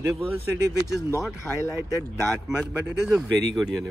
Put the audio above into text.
University which is not highlighted that much, but it is a very good university.